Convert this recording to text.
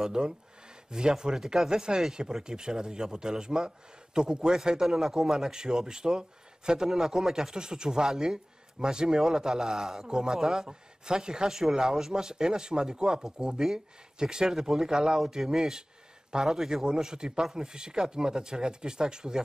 Διαφορετικά δεν θα είχε προκύψει ένα τέτοιο αποτέλεσμα. Το ΚΚΕ θα ήταν ένα κόμμα αναξιόπιστο, θα ήταν ένα κόμμα και αυτό στο τσουβάλι, μαζί με όλα τα άλλα κόμματα. Θα είχε χάσει ο λαός μας ένα σημαντικό αποκούμπι και ξέρετε πολύ καλά ότι εμείς, παρά το γεγονός ότι υπάρχουν φυσικά τμήματα της εργατικής τάξης που